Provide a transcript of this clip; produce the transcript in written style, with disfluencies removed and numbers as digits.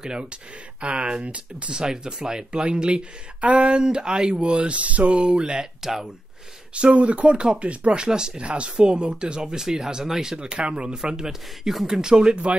It out and decided to fly it blindly, and I was so let down. So the quadcopter is brushless. It has four motors, obviously. It has a nice little camera on the front of it. You can control it via